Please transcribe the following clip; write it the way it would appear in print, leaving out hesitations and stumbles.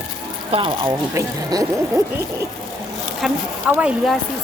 ฟ้าวเอาไป คันเอาไว้เหลือสิ